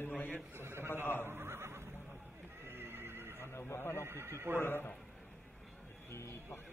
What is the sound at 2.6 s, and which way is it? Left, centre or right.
Neigh, right.